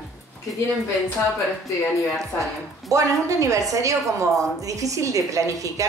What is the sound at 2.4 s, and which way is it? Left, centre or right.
A woman's voice, right.